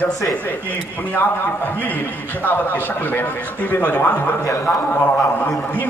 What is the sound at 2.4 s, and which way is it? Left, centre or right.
A man's voice, left.